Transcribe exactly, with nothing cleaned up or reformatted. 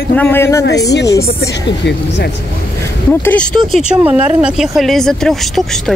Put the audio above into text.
Нам ее надо съесть. Нет, чтобы три штуки взять. Ну, три штуки, что мы на рынок ехали из-за трех штук, что ли?